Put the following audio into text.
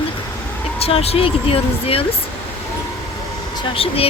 Hep çarşıya gidiyoruz diyoruz. Çarşı diye.